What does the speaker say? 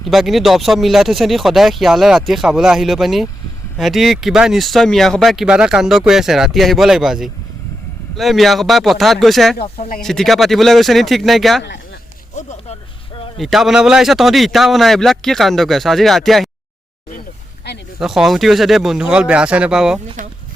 কিবা কিনি দৰৱ চৰৱ মিলাই থৈছে নি। সদায় শিয়ালে ৰাতি খাবলৈ আহিলে পানি সিহঁতি কিবা নিশ্চয় মিয়া সোপাই কিবা এটা কাণ্ড কৰি আছে। ৰাতি আহিব লাগিব আজি। এই মিয়া সোপাই পথাৰত গৈছে, চিটিকা পাতিবলৈ গৈছে নি ঠিক নাইকিয়া। ইটা বনাবলৈ আহিছে, তহঁতি ইটা বনাই এইবিলাক কি কাণ্ড কৰি আছে? আজি ৰাতি আহি খং উঠি গৈছে দেই বন্ধুসকল, বেয়া চাই নাপাব।